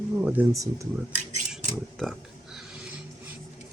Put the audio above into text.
Ну, 1 сантиметр. Так.